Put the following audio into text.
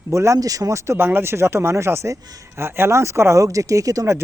বললাম যে সমস্ত বাংলাদেশে যত মানুষ আছে অ্যালাউন্স করা হোক যে কে কে তোমরা।